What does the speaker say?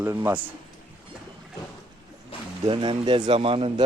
Alınmaz. Dönemde zamanında.